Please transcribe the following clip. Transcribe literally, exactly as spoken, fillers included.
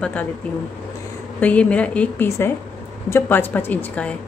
बता देती हूँ। तो ये मेरा एक पीस है जो पाँच पाँच इंच का है।